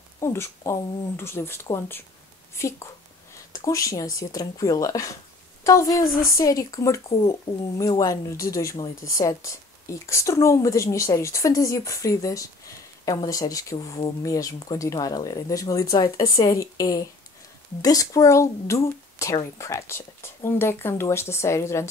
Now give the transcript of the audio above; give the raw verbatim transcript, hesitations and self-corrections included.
um dos, ou um dos livros de contos, fico de consciência tranquila. Talvez a série que marcou o meu ano de dois mil e dezassete e que se tornou uma das minhas séries de fantasia preferidas, é uma das séries que eu vou mesmo continuar a ler em dois mil e dezoito. A série é Discworld, do Terry Pratchett. Onde é que andou esta série durante